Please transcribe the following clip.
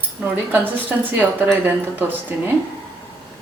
ನೋಡಿ, ಕನ್ಸಿಸ್ಟೆನ್ಸಿ ಯಾವ ಥರ ಇದೆ ಅಂತ ತೋರಿಸ್ತೀನಿ.